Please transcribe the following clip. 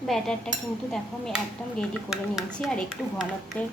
ব্যাটারটা কিন্তু দেখো আমি একদম রেডি করে নিয়েছি, আর একটু ঘনত্বের।